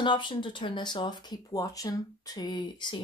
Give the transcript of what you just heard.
An option to turn this off, keep watching to see.